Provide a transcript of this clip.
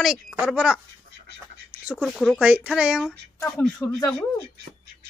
Orbora. Sukur khuru khai thana yang. Takhum surjago.